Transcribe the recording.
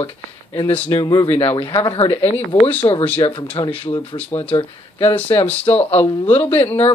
In this new movie. Now, we haven't heard any voiceovers yet from Tony Shalhoub for Splinter. Gotta say, I'm still a little bit nervous.